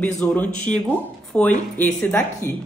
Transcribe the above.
Besouro antigo foi esse daqui.